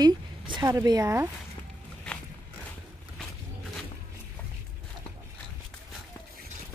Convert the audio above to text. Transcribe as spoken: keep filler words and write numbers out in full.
सारभेया।